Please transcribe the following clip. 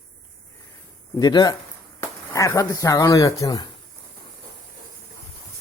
যেটা এক হাতে চাগানো যাচ্ছে না।